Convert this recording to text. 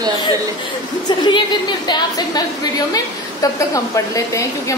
चलिए फिर मिलते हैं आपसे नेक्स्ट वीडियो में, तब तक हम पढ़ लेते हैं क्योंकि।